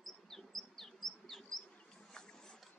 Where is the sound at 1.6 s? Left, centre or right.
Left.